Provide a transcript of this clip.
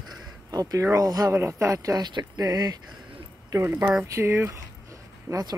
Hope you're all having a fantastic day doing the barbecue. And that's what